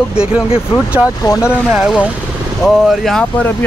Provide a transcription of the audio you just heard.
लोग देख रहे होंगे फ्रूट चाट कॉर्नर में मैं आया हुआ हूँ और यहाँ पर अभी।